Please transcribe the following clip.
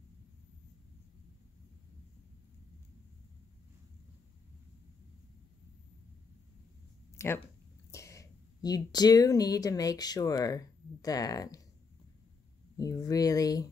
Yep. You do need to make sure that you really,